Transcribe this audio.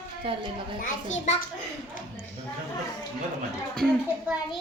चाललंय बघा कसं.